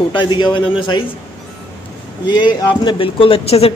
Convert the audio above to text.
छोटा दिया हुआ इन्होंने साइज़। ये आपने बिल्कुल अच्छे से।